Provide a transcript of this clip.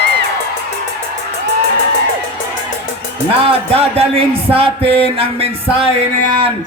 Na dadalhin sa atin ang mensahe na yan.